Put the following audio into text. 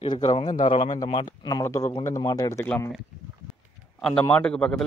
இருக்கிறவங்க தாராளமாக இந்த மாட்டு நம்மளை தொடர்பு கொண்டு இந்த மாட்டை எடுத்துக்கலாமுங்க. அந்த மாட்டுக்கு பக்கத்தில்.